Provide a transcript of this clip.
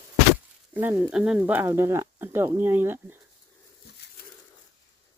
อันนั้นบ่เอาเด้อละ ดอกใหญ่ละ